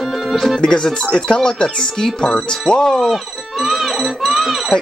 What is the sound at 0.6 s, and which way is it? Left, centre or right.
Speech, centre.